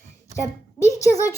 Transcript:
Ya bir kez.